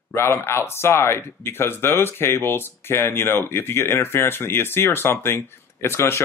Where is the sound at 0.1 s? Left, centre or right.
Left.